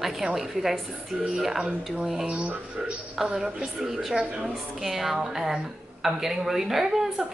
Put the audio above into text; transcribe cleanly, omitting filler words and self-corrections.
I can't wait for you guys to see. I'm doing a little procedure for my skin and I'm getting really nervous.